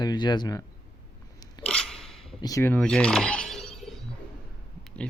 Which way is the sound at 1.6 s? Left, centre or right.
Centre.